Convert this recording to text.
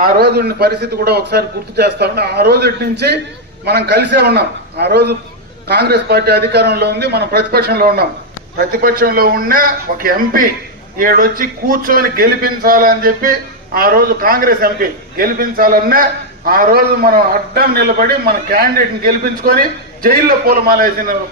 ఆ రోజు ఉన్న పరిస్థితి కూడా ఒకసారి గుర్తు చేస్తా ఉన్నా. ఆ రోజు నుంచి మనం కలిసే ఉన్నాం. ఆ రోజు కాంగ్రెస్ పార్టీ అధికారంలో ఉంది, మనం ప్రతిపక్షంలో ఉన్నాం. ప్రతిపక్షంలో ఉన్న ఒక ఎంపీ ఏడొచ్చి కూర్చొని గెలిపించాలని చెప్పి ఆ రోజు కాంగ్రెస్ ఎంపీ గెలిపించాలన్నా ఆ రోజు మనం అడ్డం నిలబడి మన క్యాండిడేట్ని గెలిపించుకొని జైల్లో పూలమాల వేసిన.